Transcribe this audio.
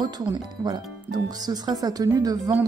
Retourner, voilà. Donc ce sera sa tenue de vendredi.